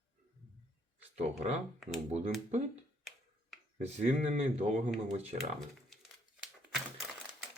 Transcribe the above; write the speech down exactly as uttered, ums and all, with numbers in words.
сто грам, ну, будемо пити зимними довгими вечорами.